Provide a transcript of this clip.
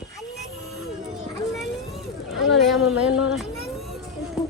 আল্লাহ রে, আমার মায়ের নড়া।